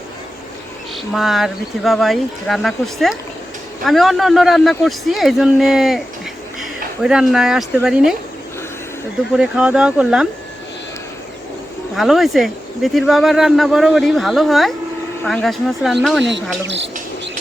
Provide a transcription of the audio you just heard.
মা আর বিথির বাবাই রান্না করছে, আমি অন্য অন্য রান্না করছি, এই জন্যে ওই রান্নায় আসতে পারিনি। তো দুপুরে খাওয়া দাওয়া করলাম, ভালো হয়েছে। বিথির বাবার রান্না বরাবরই ভালো হয়, পাঙ্গাস মাছ রান্না অনেক ভালো হয়েছে।